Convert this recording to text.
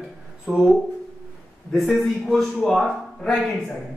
So this is equals to our right hand side.